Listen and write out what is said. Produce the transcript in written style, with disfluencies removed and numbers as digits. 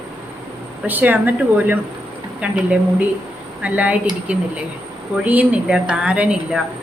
പക്ഷേ എന്നിട്ട് പോലും കണ്ടില്ലേ, മുടി നല്ലതായിട്ടിരിക്കുന്നില്ലേ, പൊഴിയുന്നില്ല, താരനില്ല.